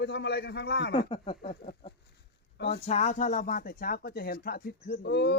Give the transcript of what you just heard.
ไปทำอะไรกันข้างล่างนะ ตอนเช้าถ้าเรามาแต่เช้าก็จะเห็นพระอาทิตย์ขึ้น เออ